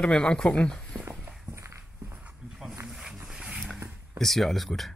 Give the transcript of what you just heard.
Mal eben angucken. Ist hier alles gut.